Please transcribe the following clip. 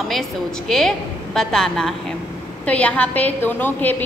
हमें सोच के बताना है। तो यहाँ पे दोनों के।